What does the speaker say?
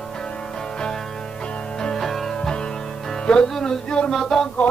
Gözünüz görmeden.